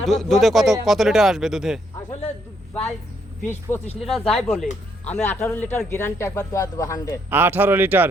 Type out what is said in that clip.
দুধে কত কত লিটার আসবে দুধে? আসলে ভাই 20-25 লিটার যাই বলে, আমি 18 লিটার গ্যারান্টি একবার দোয়া দেবো 100। 18 লিটার।